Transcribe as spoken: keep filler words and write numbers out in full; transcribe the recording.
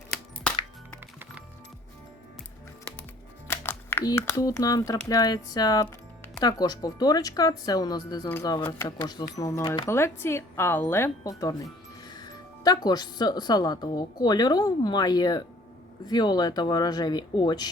І тут нам трапляється також повторочка. Це у нас динозавр також з основної колекції, але повторний. Також салатового кольору, має фіолетово-рожеві очі.